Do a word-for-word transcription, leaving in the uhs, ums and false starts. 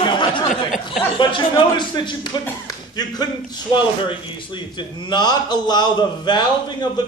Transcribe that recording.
I want you to think. But you notice that you couldn't, you couldn't swallow very easily. It did not allow the valving of the